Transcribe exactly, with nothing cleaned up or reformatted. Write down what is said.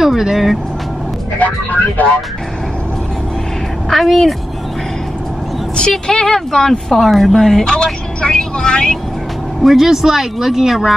Over there. I mean, she can't have gone far, but... Alexis, are you lying? We're just like looking around.